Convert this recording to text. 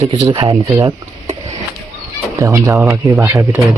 কিছু খায় নিতে যাক। তো এখন জাবা পাখির বাসার ভিতরে।